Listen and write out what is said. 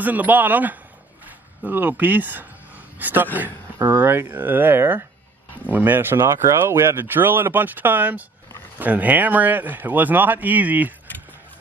In the bottom, a little piece stuck right there. We managed to knock her out. We had to drill it a bunch of times and hammer it. It was not easy.